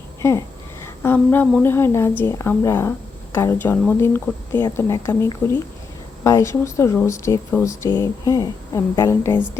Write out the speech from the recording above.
হ্যাঁ, আমরা মনে হয় না যে আমরা কারো জন্মদিন করতে এত ন্যাকামি করি বা এই সমস্ত রোজ ডে, ফোজ ডে, হ্যাঁ, ভ্যালেন্টাইন্স ডে।